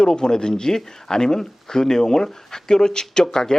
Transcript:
학교로 보내든지 아니면 그 내용을 학교로 직접 가게.